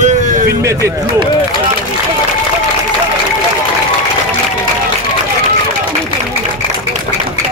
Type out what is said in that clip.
Vin mete dlo anndan.